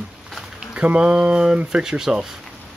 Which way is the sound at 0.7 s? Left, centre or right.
Centre.